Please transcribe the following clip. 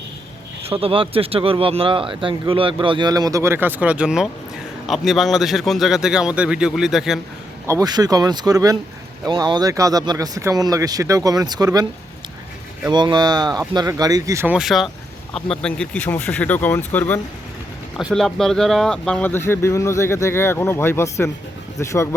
শতভাগ চেষ্টা করবো আপনারা ট্যাঙ্কিগুলো একবার অরিজিনালের মতো করে কাজ করার জন্য। আপনি বাংলাদেশের কোন জায়গা থেকে আমাদের ভিডিওগুলি দেখেন অবশ্যই কমেন্টস করবেন এবং আমাদের কাজ আপনার কাছে কেমন লাগে সেটাও কমেন্টস করবেন এবং আপনার গাড়ির কী সমস্যা, আপনার ট্যাঙ্কির কী সমস্যা সেটাও কমেন্টস করবেন। আসলে আপনারা যারা বাংলাদেশের বিভিন্ন জায়গা থেকে এখনও ভয় পাচ্ছেন যে সোহাগ।